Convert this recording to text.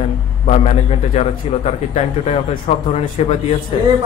বা ম্যানেজমেন্টে যারা ছিল তারা কি time to time আপনার সব ধরনের সেবা দিয়েছে?